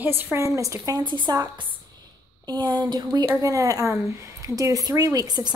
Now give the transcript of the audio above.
His friend, Mr. Fancy Socks, and we are gonna do 3 weeks of